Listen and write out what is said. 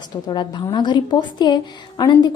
असतो. तेवढ्यात भावना घरी पोचतेय. आनंदी.